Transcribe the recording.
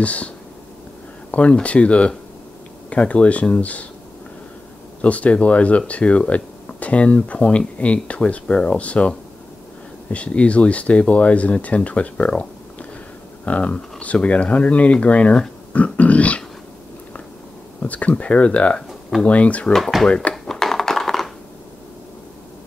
According to the calculations, they'll stabilize up to a 10.8 twist barrel, so they should easily stabilize in a 10 twist barrel. So we got 180 grainer. Let's compare that length real quick.